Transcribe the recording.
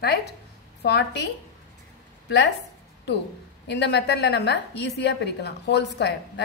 Right? 40 plus 2. இந்த மெத்தடில் நம்ம ஈஸியாக பிரிக்கலாம். Whole square.